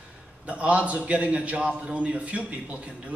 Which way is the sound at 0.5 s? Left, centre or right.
Right.